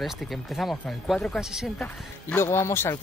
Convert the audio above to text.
Este que empezamos con el 4K 60 y luego vamos al